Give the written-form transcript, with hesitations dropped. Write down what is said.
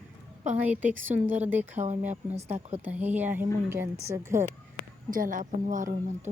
पहा, इथे एक सुंदर देखावा मी आपणास दाखवत आहे. हे आहे मुंग्यांचं घर, ज्याला आपण वारूळ म्हणतो.